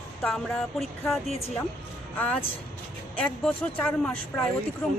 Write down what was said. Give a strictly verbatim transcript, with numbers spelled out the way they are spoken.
তো আমরা পরীক্ষা দিয়েছিলাম। আজ এক বছর চার মাস প্রায় অতিক্রম।